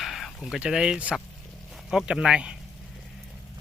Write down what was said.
ผมก็จะได้สับ ออกจำหน่าย